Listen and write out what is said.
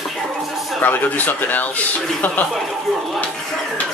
Probably go do something else.